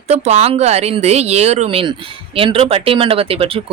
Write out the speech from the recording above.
பாங்கு அறிந்து ஏறுமின் என்று பட்டிமண்டபத்தை பற்றி.